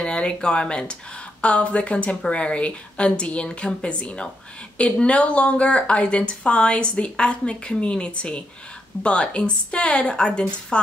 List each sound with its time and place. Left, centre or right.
0.0 s a woman's voice: centre